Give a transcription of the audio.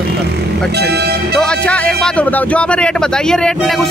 अच्छा जी, तो अच्छा एक बात और बताओ, जो आपने रेट बताई ये रेट।